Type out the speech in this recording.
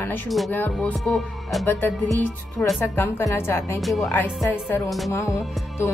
आना शुरू हो गए और वो उसको बतदरीज थोड़ा सा कम करना चाहते हैं कि वो आहिस्ता आहिस्ता रोनुमा हो, तो।